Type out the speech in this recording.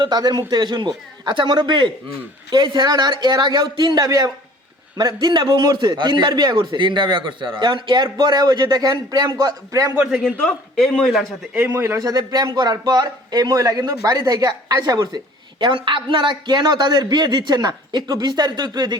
তাদের মুখ থেকে শুনবো। আচ্ছা মুরব্বী, এই ছেলেটার এর আগেও তিনটা বিয়ে, মানে তিনটা বউ মরছে, তিনবার বিয়ে করছে। তিনটা বিয়া করছে ওরা। এখন এরপরে ওই যে দেখেন প্রেম করছে কিন্তু এই মহিলার সাথে, এই মহিলার সাথে প্রেম করার পর এই মহিলা কিন্তু বাড়ি থেকে আইসা পড়ছে। এখন আপনারা কেন তাদের বিয়ে দিচ্ছেন না, একটু বিস্তারিত একটু এদিকে।